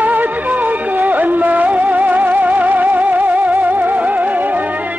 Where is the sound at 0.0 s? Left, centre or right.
Right.